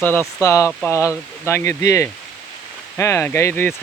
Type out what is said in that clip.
রাস্তা পার ডাঙ্গে দিয়ে, হ্যাঁ, গাড়ি।